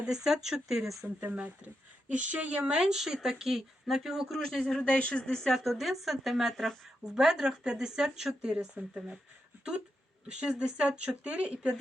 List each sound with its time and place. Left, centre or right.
0.0 s speech: centre
1.0 s speech: right; by 4.4 s centre
4.4 s speech: centre
5.6 s speech: centre
7.2 s speech: centre
10.2 s speech: right